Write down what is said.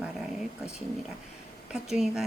말할 것이니라. 팥중이가.